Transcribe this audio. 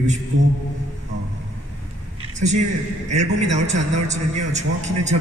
싶고 사실 앨범이 나올지 안 나올지는요 정확히는 잘.